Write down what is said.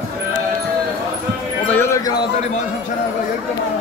오다 8개 나왔더니 13,000원, 10개.